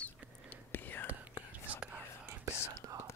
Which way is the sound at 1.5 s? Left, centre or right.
Centre.